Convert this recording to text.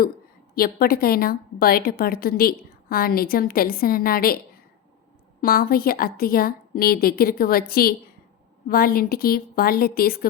ఎప్పటికైనా బయటపడుతుంది. ఆ నిజం తెలిసిన నాడే మావయ్య అత్తయ్య నీ దగ్గరికి వచ్చి వాళ్ళింటికి వాళ్ళే తీసుకు.